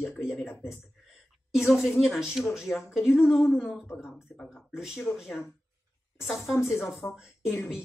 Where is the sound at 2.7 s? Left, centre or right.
Left.